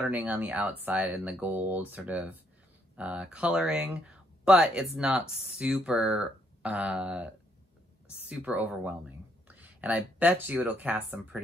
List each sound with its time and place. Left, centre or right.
0.0 s speech: centre